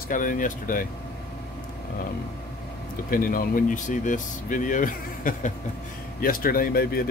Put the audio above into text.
Got it in yesterday. Depending on when you see this video, yesterday may be a